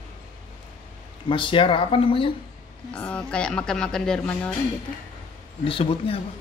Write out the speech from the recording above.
Massiara apa namanya? Kayak makan-makan di rumahnya orang gitu. Disebutnya apa?